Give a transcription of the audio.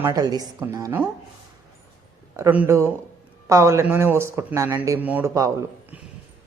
టమాటాలు తీసుకున్నాను. 2 పావుల నూనె పోసుకుంటున్నానండి, 3 పావులు.